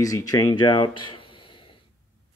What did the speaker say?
Easy change out.